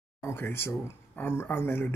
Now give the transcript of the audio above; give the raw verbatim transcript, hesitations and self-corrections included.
Okay, so I'm, I'm introducing.